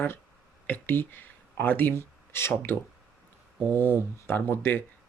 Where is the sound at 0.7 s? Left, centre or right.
Left.